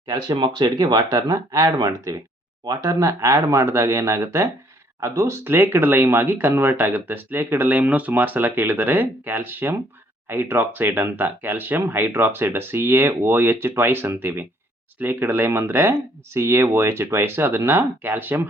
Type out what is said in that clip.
Calcium ಆಕ್ಸೈಡ್ಗೆ ವಾಟರ್ನ add ಮಾಡ್ತೀವಿ. ವಾಟರ್ನ add ಮಾಡಿದಾಗ ಏನಾಗುತ್ತೆ? ಅದು ಸ್ಲೇಕ್ಡ್ ಲೈಮ್ ಆಗಿ ಕನ್ವರ್ಟ್ ಆಗುತ್ತೆ. ಸ್ಲೇಕ್ಡ್ ಲೈಮ್ನು ಸುಮಾರು ಸಲ ಕೇಳಿದರೆ ಕ್ಯಾಲ್ಶಿಯಂ ಹೈಡ್ರಾಕ್ಸೈಡ್ ಅಂತ. Calcium hydroxide CaOH twice ಅಂತೀವಿ. ಸ್ಲೇಕ್ಡ್ ಲೈಮ್ ಅಂದರೆ CaOH twice, ಅದನ್ನು ಕ್ಯಾಲ್ಶಿಯಂ.